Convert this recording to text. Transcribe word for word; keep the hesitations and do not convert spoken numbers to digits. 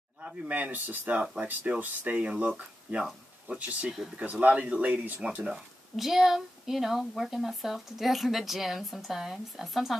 How have you managed to stop, like, still stay and look young? What's your secret? Because a lot of the ladies want to know. Gym, you know, working myself to death in the gym sometimes. Uh, sometimes.